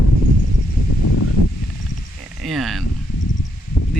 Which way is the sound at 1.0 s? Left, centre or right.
Left.